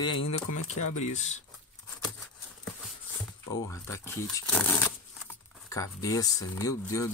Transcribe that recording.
Ainda como é que abre isso. Porra, tá aqui a etiqueta. Cabeça, meu Deus.